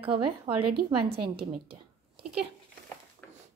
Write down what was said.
रखा हुआ है ऑलरेडी 1 सेंटीमीटर, ठीक है।